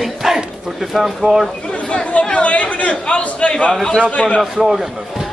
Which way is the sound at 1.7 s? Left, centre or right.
Left.